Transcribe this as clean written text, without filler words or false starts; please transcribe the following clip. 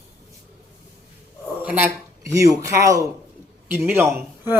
ขนาดหิวข้าวกินไม่ลง